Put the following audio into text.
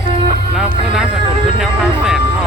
แล้วคือนามสกุลคือแพรวพราวแสงท